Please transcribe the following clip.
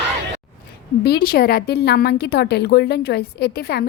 बीड शहरातील नामांकित hotel golden choice येथे फॅमिली.